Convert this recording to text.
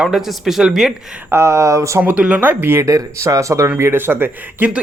কারণটা হচ্ছে special B Ed সমতুল্য নয় বিএডের, সাধারণ বিএডের সাথে। কিন্তু।